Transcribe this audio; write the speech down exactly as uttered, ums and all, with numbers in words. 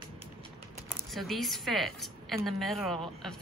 So these fit in the middle of